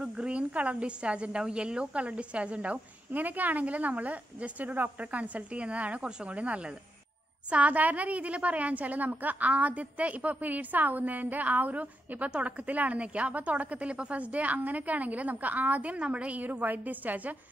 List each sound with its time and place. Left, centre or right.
0.0 s a woman's voice: right